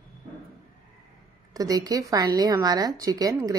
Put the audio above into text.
तो देखिए फाइनली हमारा चिकन।